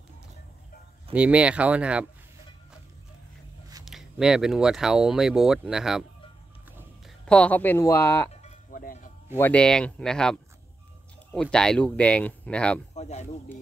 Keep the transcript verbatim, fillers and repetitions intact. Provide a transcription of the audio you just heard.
นี่แม่เขานะครับ แม่เป็นวัวเทาไม่โบ๊ทนะครับ พ่อเขาเป็นวัว วัวแดงครับ วัวแดงนะครับ โอ้จ่ายลูกแดงนะครับ พ่อใหญ่ลูกดี